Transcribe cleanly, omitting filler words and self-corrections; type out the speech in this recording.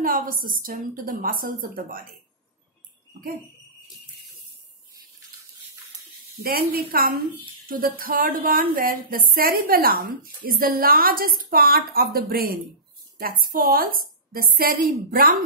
Nervous system to the muscles of the body. Okay. Then we come to the third one, where the cerebellum is the largest part of the brain. That's false. The cerebrum